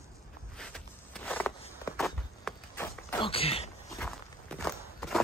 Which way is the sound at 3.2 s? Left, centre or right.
Left.